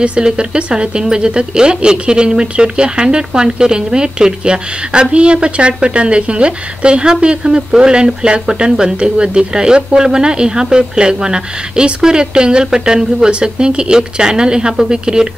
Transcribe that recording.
से लेकर के 3:30 बजे तक ये एक ही रेंज में ट्रेड किया, 100 पॉइंट के रेंज में ये ट्रेड किया। अभी यहाँ पर चार्ट पैटर्न देखेंगे तो यहाँ पे एक हमें पोल and flag pattern बनते हुए दिख रहा है। ये पोल बना, यहाँ पे फ्लैग बना। इसको रेक्टेंगल पैटर्न भी बोल सकते हैं कि एक चैनल यहाँ पर भी क्रिएट।